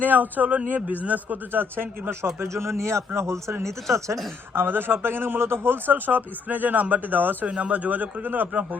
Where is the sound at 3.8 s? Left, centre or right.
Right.